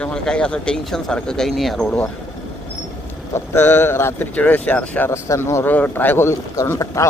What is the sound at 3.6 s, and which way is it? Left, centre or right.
Speech, left.